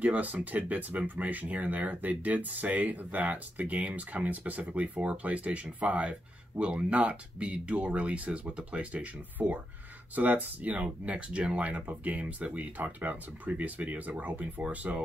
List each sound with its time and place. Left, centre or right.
0.0 s speech: right